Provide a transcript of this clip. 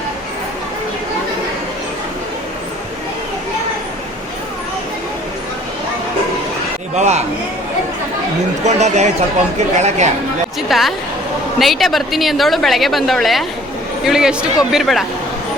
ಬಾವಾ ನಿಂತ್ಕೊಂಡಾಗ ಸ್ವಲ್ಪ ಅಂಕಿರ್ ಕೆಳಕ್ಕೆ. ಚಿತ ನೈಟೇ ಬರ್ತೀನಿ ಅಂದವಳು ಬೆಳಗ್ಗೆ ಬಂದವಳೆ. ಇವಳಿಗೆ ಎಷ್ಟು ಕೊಬ್ಬಿರ್ಬೇಡ.